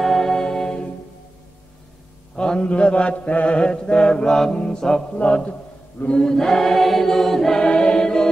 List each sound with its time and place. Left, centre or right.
0.0 s music: centre
2.3 s mantra: centre
7.6 s choir: centre